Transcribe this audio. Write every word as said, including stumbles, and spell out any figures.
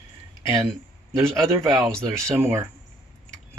And there's other valves that are similar.